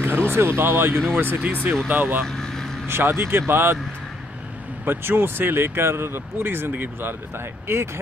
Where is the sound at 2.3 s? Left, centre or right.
Centre.